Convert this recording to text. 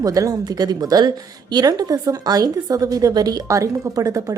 1ஆம் திகதி முதல் 2.5% வரி அறிமுகப்படுத்தப்பட.